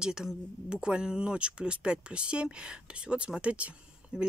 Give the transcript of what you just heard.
Где там буквально ночью плюс 5, плюс 7. То есть вот смотрите,